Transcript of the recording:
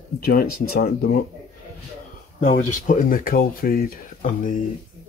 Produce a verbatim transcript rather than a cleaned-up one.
Joints and tightened them up. Now we're just putting the cold feed and the